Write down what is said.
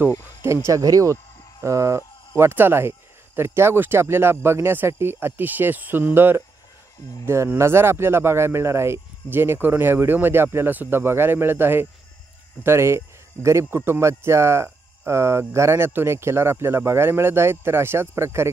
तो त्यांच्या घरी वाटचाल आहे. तर त्या गोष्टी आपल्याला बघण्यासाठी अतिशय सुंदर नजारा आपल्याला बघायला मिळणार आहे, जेणेकरून ह्या व्हिडिओमध्ये आपल्याला सुद्धा बघायला मिळत आहे. तर हे गरीब कुटुंबाच्या घराण्यातून एक खिलार आपल्याला बघायला मिळत आहे. तर अशाच प्रकारे.